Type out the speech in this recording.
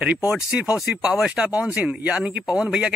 Report सिर्फ और सिर्फ पावर स्टार पवन सिंह यानी कि पवन भैया के।